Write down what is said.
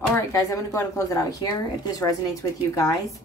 All right, guys, I'm going to go ahead and close it out here. If this resonates with you guys,